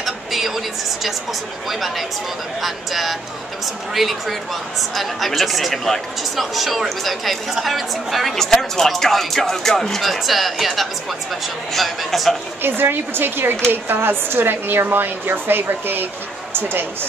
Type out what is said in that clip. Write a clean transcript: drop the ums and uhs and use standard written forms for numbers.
The audience to suggest possible boy band names for them, and there were some really crude ones. And we were looking at him like, just not sure it was okay. But his parents seemed very. His parents were like, go, go, go. But yeah, that was quite a special moment. Is there any particular gig that has stood out in your mind, your favourite gig to date?